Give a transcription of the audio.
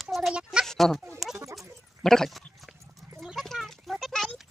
हाँ हाँ, मटर खाए।